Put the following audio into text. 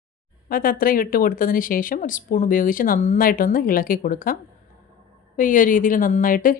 അതത്രയും ഇട്ട് കൊടുത്തതിന് ശേഷം ഒരു സ്പൂൺ ഉപയോഗിച്ച് നന്നായിട്ടൊന്ന് ഇളക്കി കൊടുക്കാം. അപ്പോൾ ഈ ഒരു രീതിയിൽ നന്നായിട്ട്